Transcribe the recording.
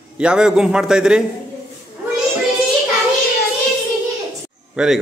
ಯಾವ್ಯಾವ ಗುಂಪು ಮಾಡ್ತಾ ಇದ್ರಿ? ವೆರಿ.